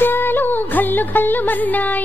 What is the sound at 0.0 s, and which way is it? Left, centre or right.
Music, left.